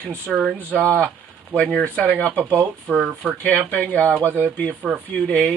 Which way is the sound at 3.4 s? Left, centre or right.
Left.